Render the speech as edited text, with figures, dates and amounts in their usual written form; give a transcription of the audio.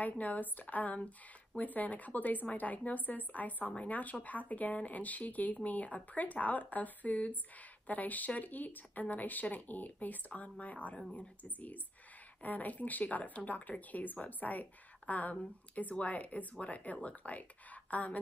Diagnosed within a couple days of my diagnosis, I saw my naturopath again, and she gave me a printout of foods that I should eat and that I shouldn't eat based on my autoimmune disease. And I think she got it from Dr. K's website, is what it looked like. And